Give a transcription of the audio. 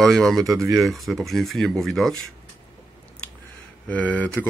Dalej mamy te dwie, które w poprzednim filmie było widać. Tylko